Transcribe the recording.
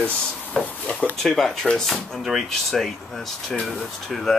I've got two batteries under each seat. There's two there.